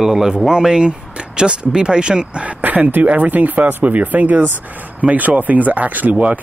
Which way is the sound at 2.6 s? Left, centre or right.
Right.